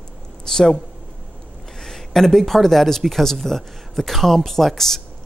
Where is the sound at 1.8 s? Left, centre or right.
Centre.